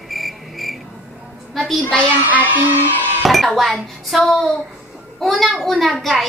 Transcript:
Matibay ang ating katawan. So, unang-una guys,